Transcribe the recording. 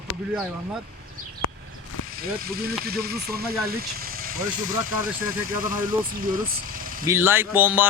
Yapabiliyor hayvanlar. Evet, bugünlük videomuzun sonuna geldik. Barış ve Burak kardeşlere tekrardan hayırlı olsun diyoruz. Bir like bomba.